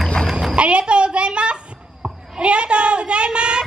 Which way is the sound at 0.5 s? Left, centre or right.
Right.